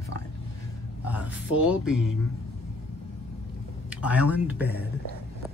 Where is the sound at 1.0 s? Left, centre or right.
Centre.